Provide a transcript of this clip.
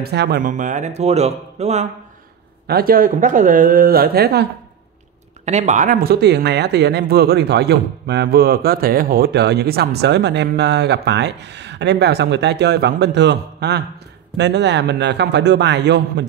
Sao mà anh em thua được, đúng không? Đó, chơi cũng rất là lợi thế thôi. Anh em bỏ ra một số tiền này thì anh em vừa có điện thoại dùng mà vừa có thể hỗ trợ những cái sòng sới mà anh em gặp phải. Anh em vào xong người ta chơi vẫn bình thường ha. Nên nó là mình không phải đưa bài vô, mình.